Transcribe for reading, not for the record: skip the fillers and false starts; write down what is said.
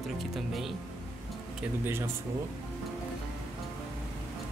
Outro aqui também, que é do Beija-Flor.